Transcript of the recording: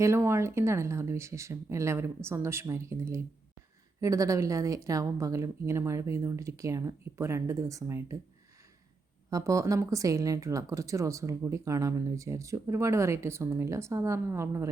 Hello ആൾ, എന്താണ് എല്ലാവരുടെയും വിശേഷം? എല്ലാവരും സന്തോഷമായിരിക്കുന്നില്ലേ? ഇടതടവില്ലാതെ രാവും പകലും ഇങ്ങനെ മഴ പെയ്തുകൊണ്ടിരിക്കുകയാണ് ഇപ്പോൾ 2 ദിവസമായിട്ട്. അപ്പോൾ നമുക്ക് സെയിലിനായിട്ടുള്ള കുറച്ച് റോസുകൾ കൂടി കാണാമെന്ന് വിചാരിച്ചു. ഒരുപാട് വെറൈറ്റീസ് ഒന്നുമില്ല, സാധാരണ നോർമൽ.